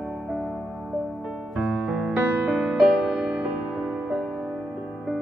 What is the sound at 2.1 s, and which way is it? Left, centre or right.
Music, right.